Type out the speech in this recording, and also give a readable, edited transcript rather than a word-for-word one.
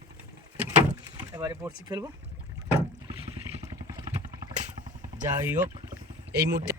এবারে বড়শি ফেলবো। যাই হোক, এই মুহূর্তে।